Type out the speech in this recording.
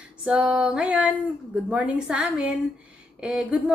So, ngayon, good morning sa amin. Eh, good morning.